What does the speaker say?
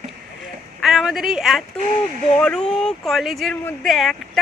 আর আমাদের এই এত বড় কলেজের মধ্যে একটা